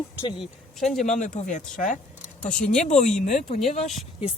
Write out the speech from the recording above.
Czyli wszędzie mamy powietrze, to się nie boimy, ponieważ jest